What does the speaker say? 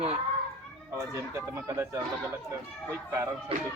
હવે જેમ કે તમે કદાચ અલગ અલગ કોઈ કારણસર.